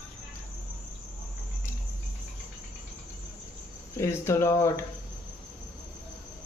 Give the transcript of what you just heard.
Praise the Lord.